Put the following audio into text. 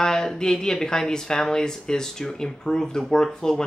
The idea behind these families is to improve the workflow when